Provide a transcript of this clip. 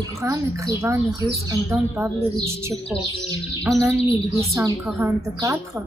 Grand écrivain russe Anton Pavlovitch Tchekhov. En 1844.